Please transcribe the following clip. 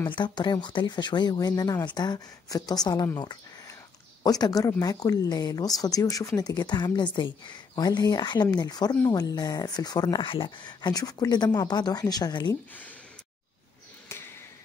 عملتها بطريقة مختلفة شوية، وهي ان أنا عملتها في الطاسه على النار. قلت اجرب معاكم الوصفة دي وأشوف نتيجتها عامله إزاي، وهل هي أحلى من الفرن ولا في الفرن أحلى. هنشوف كل ده مع بعض وإحنا شغالين.